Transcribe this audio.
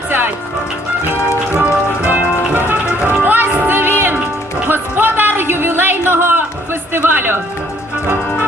Ось це він, господар ювілейного фестивалю.